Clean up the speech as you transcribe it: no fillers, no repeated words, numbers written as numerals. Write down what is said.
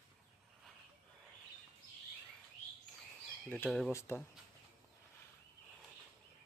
লিটারের বস্তা।